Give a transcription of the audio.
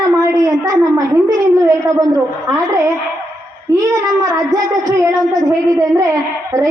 ಮಾಡಿ ಅಂತ ನಮ್ಮ ಹಿಂದಿನಿಂದಲೂ ಹೇಳ್ತಾ ಬಂದ್ರು. ಆದ್ರೆ ಈಗ ನಮ್ಮ ರಾಜ್ಯಾಧ್ಯಕ್ಷರು ಹೇಳುವಂಥದ್ದು ಹೇಗಿದೆ ಅಂದ್ರೆ,